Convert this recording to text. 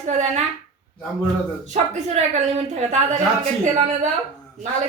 যায় না। জাম্বুরাটা দাও। সবকিছুর একটা লিমিট থাকে। তাড়াতাড়ি আমাকে যাচ্ছি। তেল আনে দাও, নাহলে।